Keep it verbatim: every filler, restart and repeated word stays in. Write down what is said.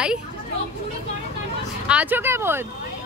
আছো কেমন?